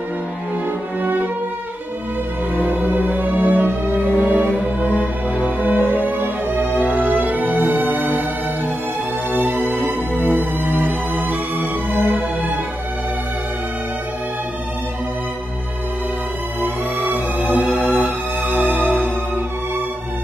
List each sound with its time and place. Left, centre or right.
1.0 s music: right
2.7 s music: right
4.1 s music: left
5.7 s music: right
10.1 s music: left
10.6 s music: right
17.6 s music: left